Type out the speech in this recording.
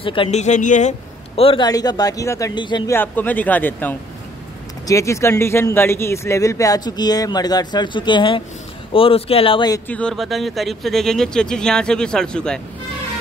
Condition ये है। और गाड़ी का बाकी का कंडीशन भी आपको मैं दिखा देता हूँ। चेचिस कंडीशन गाड़ी की इस लेवल पे आ चुकी है, मडगार्ड सड़ चुके हैं। और उसके अलावा एक चीज़ और बताऊँ, ये करीब से देखेंगे चेचिस यहाँ से भी सड़ चुका है।